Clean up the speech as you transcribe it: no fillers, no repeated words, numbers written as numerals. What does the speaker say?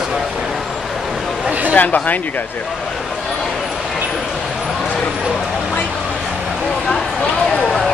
Stand behind you guys here.